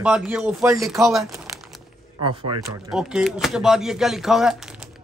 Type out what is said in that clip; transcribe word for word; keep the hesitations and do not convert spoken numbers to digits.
बाद ये of white लिखा हुआ है। ऑफ वाइट हो गया। ओके, उसके बाद ये क्या लिखा हुआ है?